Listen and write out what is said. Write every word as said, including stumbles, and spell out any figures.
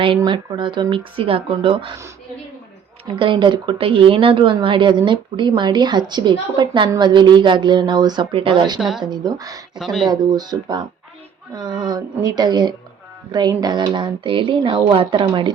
Grind ಮಾಡಿಕೊಂಡು ಅಥವಾ ಮಿಕ್ಸಿಗೆ ಹಾಕ್ಕೊಂಡು ಗ್ರೈಂಡರಿಗೆ ಕೊಟ್ಟು ಏನಾದರೂ ಒಂದು ಮಾಡಿ ಅದನ್ನೇ ಪುಡಿ ಮಾಡಿ ಹಚ್ಚಬೇಕು. ಬಟ್ ನನ್ನ ಮದುವೇಲಿ ಈಗಾಗಲೇ ನಾವು ಸಪ್ರೇಟಾಗಿ ಅರಿಶಿನ ತಂದಿದ್ದು, ಯಾಕಂದರೆ ಅದು ಸ್ವಲ್ಪ ನೀಟಾಗಿ ಗ್ರೈಂಡ್ ಆಗಲ್ಲ ಅಂತ ಹೇಳಿ ನಾವು ಆ ಥರ ಮಾಡಿದ್ದು.